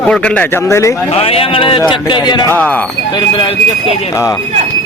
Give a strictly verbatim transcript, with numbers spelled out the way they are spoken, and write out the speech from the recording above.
കൊടുക്കണ്ടേ ചന്തയില്? ഞങ്ങള് ചെക്ക് ചെയ്ത് തരാം. ആ. പെരുമ്പിലാർക്ക് ചെക്ക് ചെയ്ത് തരാം. ആ.